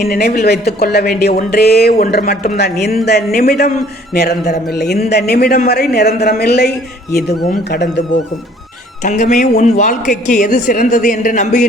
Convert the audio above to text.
நினைவில் வைத்துக் கொள்ள வேண்டிய ஒன்றே ஒன்று மட்டும்தான். இந்த நிமிடம் நிரந்தரமில்லை, இந்த நிமிடம் வரை நிரந்தரமில்லை, இதுவும் கடந்து போகும். தங்கமே, உன் வாழ்க்கைக்கு எது சிறந்தது என்று நம்புகின்ற.